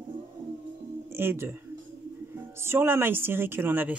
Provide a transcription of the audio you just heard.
Et 2. Sur la maille serrée que l'on avait